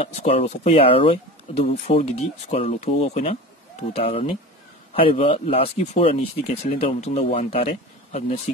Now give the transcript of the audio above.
ꯁ꯭ꯀ꯭ꯋꯥꯔ ꯂꯧꯊꯣꯛꯄ ꯌꯥꯔꯔꯣꯏ, ꯑꯗꯨꯕꯨ 4ꯒꯤꯗꯤ ꯁ꯭ꯀ꯭ꯋꯥꯔ ꯂꯧꯊꯣꯛꯑꯒ ꯑꯩꯈꯣꯏꯅ 2 ꯇꯥꯈ꯭ꯔꯅꯤ। ꯍꯥꯏꯔꯤꯕ ꯂꯥꯁꯀꯤ 4 ꯑꯅꯤꯁꯤꯗꯤ ꯀꯦꯟꯁꯦꯜ ꯇꯧꯔꯕ ꯃꯇꯨꯡꯗ 1 ꯇꯥꯔꯦ। ꯑꯗꯨꯅ ꯁꯤ।